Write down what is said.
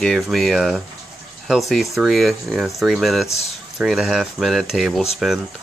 Gave me a healthy 3 minutes, 3.5 minute table spin.